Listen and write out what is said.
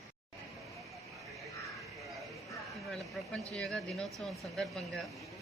ఇవాళ ప్రపంచ యోగా దినోత్సవం సందర్భంగా.